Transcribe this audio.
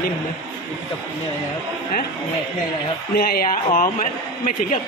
นิ่มนะ กับเหนื่อยครับ ฮะ เหนื่อยเหนื่อยหน่อยครับ เหนื่อยอ่ะอ๋อไม่ถึงกับ